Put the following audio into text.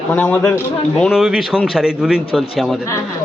মানে আমাদের বনবিবি সংসার এই দুদিন চলছে আমাদের।